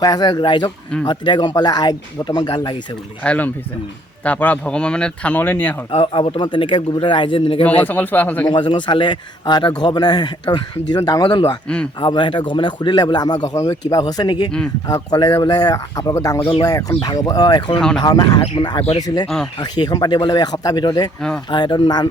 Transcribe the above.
আছে ৰাইজক। আৰু তেতিয়া গম পালে আইক বৰ্তমান গাত লাগিছে বুলি। আই লম্ভিছে। তাৰ পৰা ভগৱান মানে থানলৈ নিয়া হ'ল। আৰু বৰ্তমান তেনেকৈ গোটেই ৰাইজে তেনেকৈ মংগল চংগল চোৱা হ'ল চাগে। মংগল চংগল চালে। এটা ঘৰ মানে এটা যিজন ডাঙৰজন ল'ৰা, আৰু মানে এটা ঘৰ মানে সুধিলে বোলে আমাৰ ঘৰখনত কিবা হৈছে নেকি? ক'লে যে বোলে আপোনালোকৰ ডাঙৰজন ল'ৰাই এখন ভাগৱত, এখন ভাওনা মানে আগবাঢ়িছিলে, আৰু সেইখন পাতিব লাগিব এসপ্তাহৰ ভিতৰতে। আৰু এটা।